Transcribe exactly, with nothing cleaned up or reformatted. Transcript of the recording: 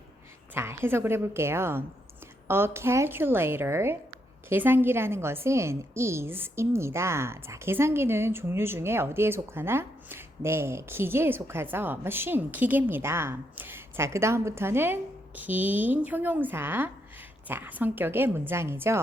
자, 해석을 해볼게요. A calculator, 계산기라는 것은 is입니다. 자, 계산기는 종류 중에 어디에 속하나? 네, 기계에 속하죠. machine, 기계입니다. 자, 그 다음부터는 긴 형용사. 자, 성격의 문장이죠.